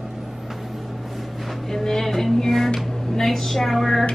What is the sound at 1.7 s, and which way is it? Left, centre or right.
Speech, centre.